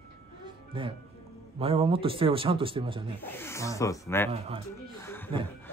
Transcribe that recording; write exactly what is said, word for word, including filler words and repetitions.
ね、前はもっと姿勢をシャンとしてましたね。はい、そうですね。はいはい。ね。